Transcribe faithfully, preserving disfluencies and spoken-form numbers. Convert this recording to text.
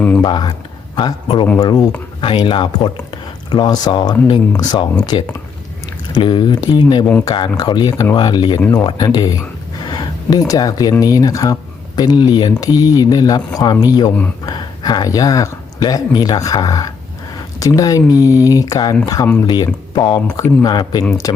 บาท พระบรมรูปไอลาพจน์รศหนึ่งสองเจ็ด หรือที่ในวงการเขาเรียกกันว่าเหรียญหนวดนั่นเอง เนื่องจากเหรียญนี้นะครับ เป็นเหรียญที่ได้รับความนิยมหายากและมีราคา จึงได้มีการทำเหรียญปลอมขึ้นมาเป็นจำ